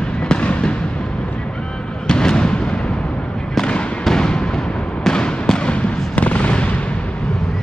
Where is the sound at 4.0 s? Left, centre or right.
Centre; by 6.9 s left.